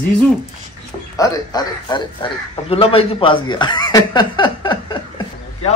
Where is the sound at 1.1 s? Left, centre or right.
Centre.